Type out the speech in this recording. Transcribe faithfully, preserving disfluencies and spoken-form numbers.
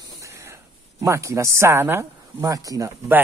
Macchina sana, macchina bella.